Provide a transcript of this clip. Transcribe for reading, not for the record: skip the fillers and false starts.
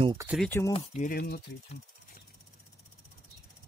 К третьему, меряем на третьем.